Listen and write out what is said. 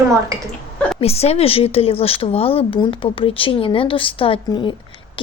Маркети. Місцеві жителі влаштували бунт по причині недостатньої.